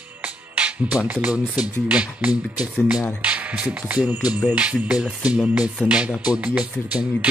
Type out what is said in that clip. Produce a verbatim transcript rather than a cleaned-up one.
Pantalones arriba, le invité a cenar. Se pusieron claveles y velas en la mesa. Nada podía ser tan ideal.